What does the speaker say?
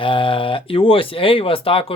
І ось Ейвас також.